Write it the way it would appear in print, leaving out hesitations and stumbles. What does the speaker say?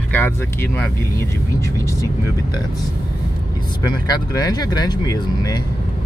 Mercados aqui numa vilinha de 20, 25 mil habitantes. E supermercado grande é grande mesmo, né?